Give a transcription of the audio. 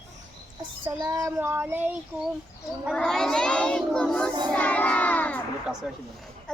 আসসালামু আলাইকুম। ওয়ালাইকুম আসসালাম। কাছে আসি।